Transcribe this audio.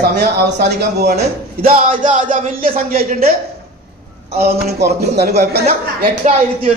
സമയം അവസാനിക്കാൻ പോവാണ്. ഇതാ ഇതാ ഇതാ വലിയ സംഖ്യ ആയിട്ടുണ്ട്. അതൊന്നും കുറഞ്ഞു, എന്നാലും കുഴപ്പമില്ല. 8000.